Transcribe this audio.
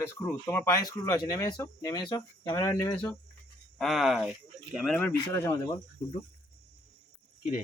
Screw, তোমার পায়ে screw আছে, নেমে এসো, নেমে এসো, ক্যামেরাম্যান নেমে এসো। হ্যাঁ, ক্যামেরাম্যান বিশাল আছে আমাদের, বল গুড্ডু। কি রে?